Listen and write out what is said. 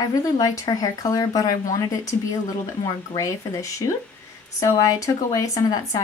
I really liked her hair color, but I wanted it to be a little bit more gray for the shoot. So I took away some of that.